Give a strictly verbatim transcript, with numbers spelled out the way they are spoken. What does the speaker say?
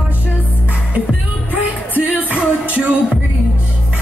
If you practice what you preach.